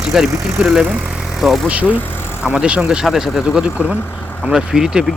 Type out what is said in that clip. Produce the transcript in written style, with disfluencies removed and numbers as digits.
গাড়ি বিক্রি করে নেবেন, তো অবশ্যই আমাদের সঙ্গে সাথে সাথে যোগাযোগ করবেন, আমরা ফ্রিতে।